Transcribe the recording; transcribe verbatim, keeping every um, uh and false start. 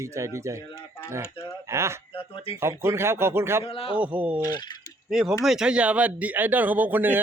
ดีใจดีใจ นะอ่ะ ขอบคุณครับขอบคุณครับ โอ้โห นี่ผมให้ฉายาว่า the idol ของผมคนหนึ่งนะ